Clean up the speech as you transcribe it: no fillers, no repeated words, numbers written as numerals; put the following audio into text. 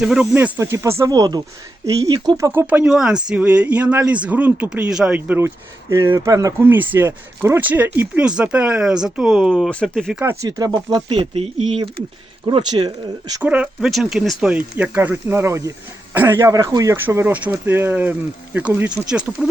Виробництво, типу заводу. І купа нюансів, і аналіз ґрунту приїжджають, беруть, певна комісія. Коротше, і плюс за ту сертифікацію треба платити. І, коротше, шкура вичинки не стоїть, як кажуть в народі. Я врахую, якщо вирощувати екологічно чисту продукцію.